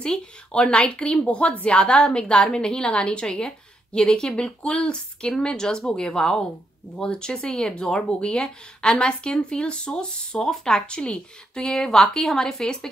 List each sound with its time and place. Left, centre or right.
0.0 s a woman's voice: centre